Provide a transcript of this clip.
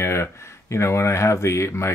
You know, when I have my